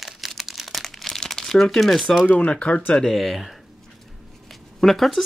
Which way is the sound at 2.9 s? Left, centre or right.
Centre.